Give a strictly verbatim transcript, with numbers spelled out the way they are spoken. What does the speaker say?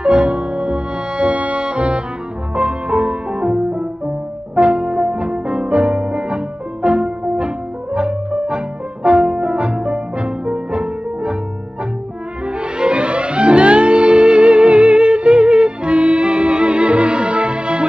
ليلي.